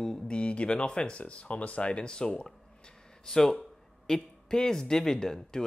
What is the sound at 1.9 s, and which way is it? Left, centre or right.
Speech, left.